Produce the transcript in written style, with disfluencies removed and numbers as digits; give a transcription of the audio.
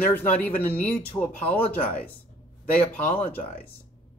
There's not even a need to apologize. They apologize.